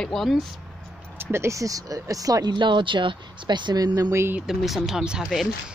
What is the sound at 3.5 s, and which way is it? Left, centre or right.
Speech, right.